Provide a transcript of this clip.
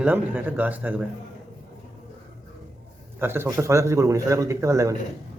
নিলাম, এখানে একটা গাছ থাকবে। গাছটা সবসময় সোজাসুজি করবো না, সোজা করলে দেখতে ভালো লাগবে না।